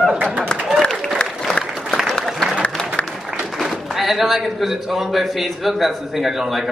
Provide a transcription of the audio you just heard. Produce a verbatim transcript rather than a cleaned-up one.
I, I don't like it because it's owned by Facebook. That's the thing I don't like.